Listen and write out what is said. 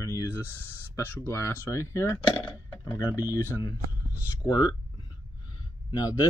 We're gonna use this special glass right here, and we're gonna be using Squirt. Now this